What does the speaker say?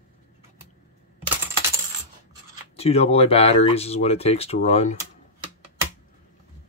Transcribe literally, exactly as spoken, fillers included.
Two double A batteries is what it takes to run.